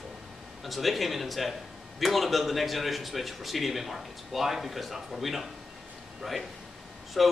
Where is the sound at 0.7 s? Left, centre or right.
Centre.